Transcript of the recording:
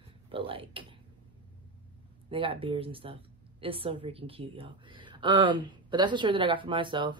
But like, they got beers and stuff. It's so freaking cute, y'all. But that's the shirt that I got for myself.